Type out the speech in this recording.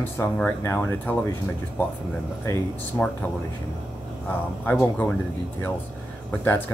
Samsung right now and a television I just bought from them, a smart television. I won't go into the details, but that's